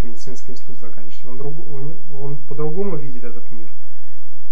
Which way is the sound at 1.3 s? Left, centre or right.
Centre.